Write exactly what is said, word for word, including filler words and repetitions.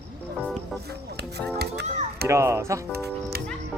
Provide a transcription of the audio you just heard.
일어서.